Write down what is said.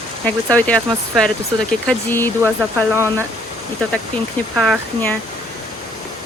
Jakby całej tej atmosfery. Tu są takie kadzidła zapalone i to tak pięknie pachnie.